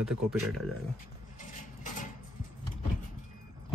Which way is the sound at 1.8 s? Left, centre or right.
Left.